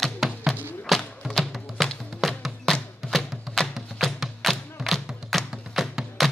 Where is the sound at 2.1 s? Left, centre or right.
Centre.